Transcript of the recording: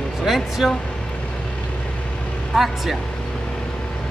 Silenzio. Action.